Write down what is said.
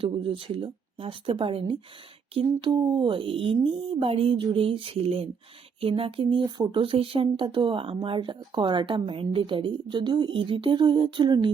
পুজো ছিল, আসতে পারেনি, কিন্তু ইনি বাড়ি জুড়েই ছিলেন। এনাকে নিয়ে ফটো সেশনটা তো আমার করাটা ম্যান্ডেটারি, যদিও ইরিটেট হয়ে যাচ্ছিলো।